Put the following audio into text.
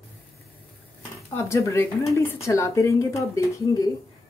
आप जब रेगुलरली इसे चलाते रहेंगे तो आप देखेंगे।